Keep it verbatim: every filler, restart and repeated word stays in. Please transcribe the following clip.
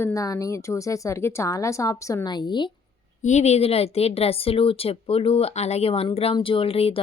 ఉందా అని చూసేసరికి చాలా షాప్స్ ఉన్నాయి. ఈ వీధిలో అయితే డ్రెస్సులు, చెప్పులు, అలాగే one gram jewellery.